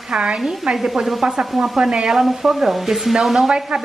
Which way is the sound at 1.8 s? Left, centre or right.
Right.